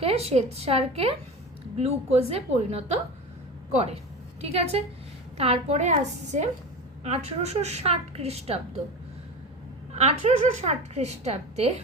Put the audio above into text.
শ্বেতসারকে গ্লুকোজে পরিণত করে। ঠিক আছে, তারপরে আসছে 1860 খ্রিস্টাব্দ। 1860 খ্রিস্টাব্দে